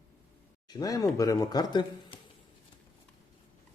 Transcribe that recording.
Починаємо, беремо карти.